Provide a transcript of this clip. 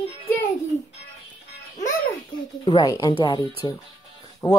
Daddy. Mama, Daddy. Right, and Daddy too. Well,